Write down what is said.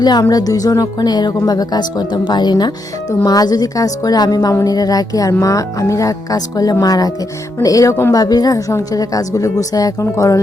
আমরা দুইজন ওখানে এরকমভাবে কাজ করতাম পারি না। তো মা যদি কাজ করে আমি মামুনিরা রাখি, আর মা আমি কাজ করলে মা রাখে, মানে এরকমভাবেই না সংসারের কাজগুলো গুছায় এখন করণ।